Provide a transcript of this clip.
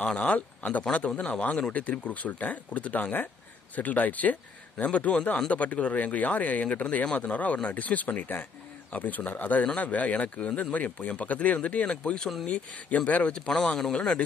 ஆனால் அந்த பணத்தை வந்து நான் வாங்கினோட்டே திருப்பி கொடுக்க சொல்லிட்டேன், கொடுத்துட்டாங்க, செட்டில்ட் ஆயிடுச்சு. நம்பர் 2 வந்து அந்த பர்டிகுலர் எங்கள் யார் எங்கிட்ட இருந்து ஏமாத்தினாரோ அவர் நான் டிஸ்மிஸ் பண்ணிட்டேன் அப்படின்னு சொன்னார். அதாவது என்னன்னா, எனக்கு வந்து இந்த மாதிரி என் பக்கத்துலேயே இருந்துட்டு எனக்கு பொய் சொல்லி என் பேரை வச்சு பணம் வாங்கினவங்களை நான்